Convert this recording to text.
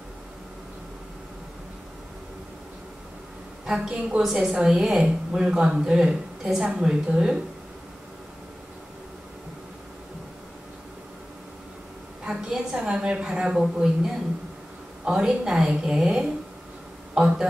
바뀐 곳에서의 물건들, 대상물들, 바뀐 상황을 바라보고 있는 어린 나에게 어떤